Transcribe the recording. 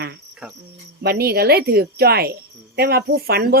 ครับ บัดนี้ก็เลยถืกจ้อย แต่ว่าผู้ฝันบ่